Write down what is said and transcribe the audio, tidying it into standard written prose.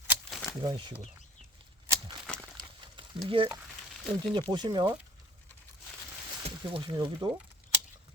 이런 식으로. 이게 이렇게 이제 보시면, 이렇게 보시면 여기도.